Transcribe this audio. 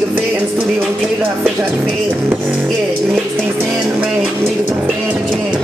In the studio with Kayla, fresh out the bed. Yeah, you niggas can't stand the rain. You niggas don't stand a chance.